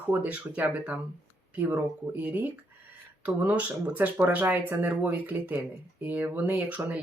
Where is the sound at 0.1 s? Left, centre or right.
Centre.